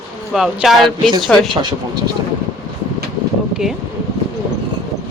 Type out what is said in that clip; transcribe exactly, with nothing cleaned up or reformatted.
Wow, চার piece ছয়শো। ছয়শো পঞ্চাশ টাকা। ওকে।